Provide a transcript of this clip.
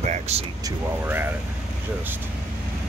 Back seat too while we're at it. Just.